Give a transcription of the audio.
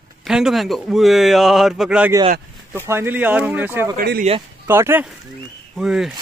फेंक दो फेंक दो। वो यार पकड़ा गया है। तो फाइनली यार हमने उसे पकड़ ही लिया है। काट रहे हैं।